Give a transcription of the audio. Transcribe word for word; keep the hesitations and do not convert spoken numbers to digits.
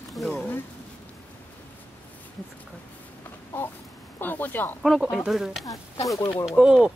どう？見つかる。あ、この子じゃん。この子、え、どれどれ。これこれこれこれ。おお。